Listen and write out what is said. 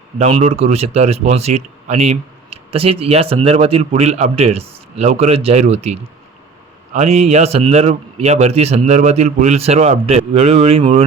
Download करू शकता response sheet. आणि तसेच या संदर्भातील पुढील अपडेट्स लवकरच जाहीर होतील आणि या भरती संदर्भातील पुढील सर्व अपडेट वेळोवेळी मिळवून.